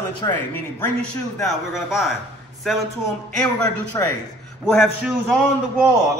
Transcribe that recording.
And trade, meaning bring your shoes down, we're gonna buy them, sell them to them, and we're gonna do trades. We'll have shoes on the wall.